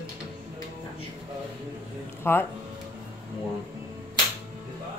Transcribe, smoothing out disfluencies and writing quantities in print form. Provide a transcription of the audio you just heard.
Hot? Warm.